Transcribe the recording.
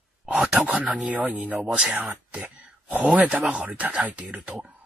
男の匂いにのぼせやがって、ほげたばかり叩いていると、